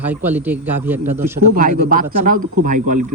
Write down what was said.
High quality গাভী একটা দর্শক খুব হাই, বাচ্চাটাও তো খুব হাই কোয়ালিটি।